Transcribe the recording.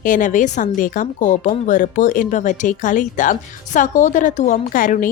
எனவே சந்தேகம், கோபம், வெறுப்பு என்பவற்றை கழித்த சகோதரத்துவம், கருணை,